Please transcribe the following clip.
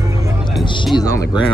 And she is on the ground.